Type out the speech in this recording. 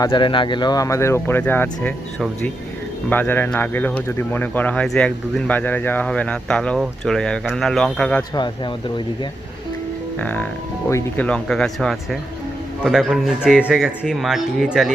বাজারে না গেলেও আমাদের ওপরে যা আছে সবজি, বাজারে না গেলেও যদি মনে করা হয় যে এক দুদিন বাজারে যাওয়া হবে না, তাহলেও চলে যাবে। কেননা লঙ্কা গাছও আছে আমাদের ওইদিকে, ওইদিকে লঙ্কা গাছও আছে। তো দেখো নিচে এসে গেছি, মা টিভি চালিয়ে।